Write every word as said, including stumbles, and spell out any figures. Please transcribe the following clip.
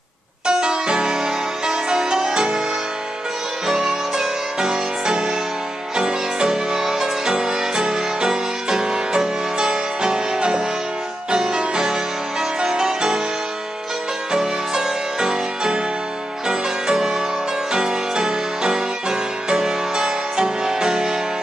(no speech)